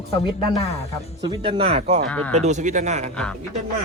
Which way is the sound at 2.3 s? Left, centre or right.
Right.